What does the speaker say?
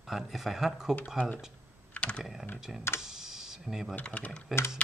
And if I had Copilot, okay, I need to enable it. Okay, this.